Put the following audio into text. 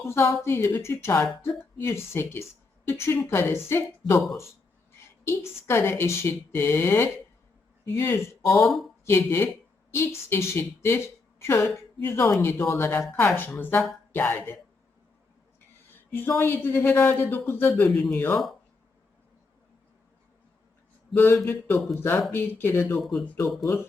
36 ile 3'ü çarptık 108. 3'ün karesi 9. X kare eşittir 117. X eşittir kök 117 olarak karşımıza geldi. 117 de herhalde 9'a bölünüyor. Böldük 9'a. 1 kere 9 9.